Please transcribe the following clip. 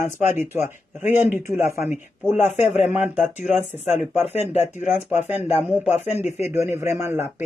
Pas de toi, rien du tout la famille. Pour la faire vraiment d'attirance, c'est ça, le parfum d'attirance, parfum d'amour, parfum de fait donner vraiment la paix.